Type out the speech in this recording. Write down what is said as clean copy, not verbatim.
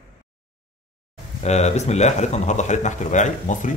بسم الله. حالتنا النهارده حاله نحت رباعي مصري.